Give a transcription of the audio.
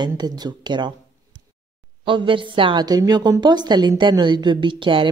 Zucchero. Ho versato il mio composto all'interno di due bicchieri.